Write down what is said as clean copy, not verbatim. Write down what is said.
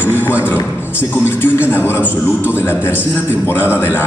2004 se convirtió en ganador absoluto de la tercera temporada de la